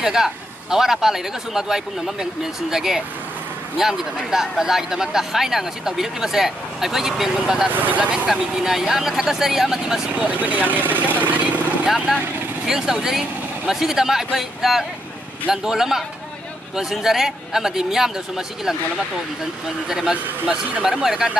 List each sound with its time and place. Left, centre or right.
0.0 s speech: centre
7.6 s speech: right
8.3 s speech: centre
10.1 s speech: right
11.8 s speech: centre
19.9 s speech: centre